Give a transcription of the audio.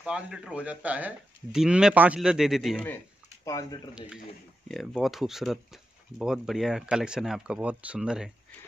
5 litre हो जाता है। दिन में 5 लीटर दे देती है। दिन में 5 लीटर देगी ये भी। ये बहुत खूबसूरत, बहुत बढ़िया कलेक्शन है आपका, बहुत सुंदर है।